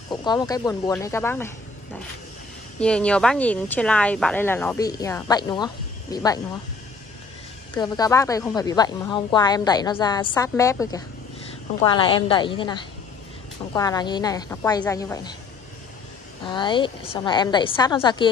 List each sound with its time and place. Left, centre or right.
0.1 s speech: centre
2.8 s speech: centre
7.7 s speech: centre
16.4 s speech: centre